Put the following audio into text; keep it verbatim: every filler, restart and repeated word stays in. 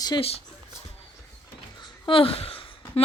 শেষ। ও।